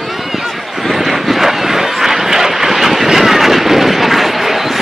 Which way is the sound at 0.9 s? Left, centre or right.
Centre.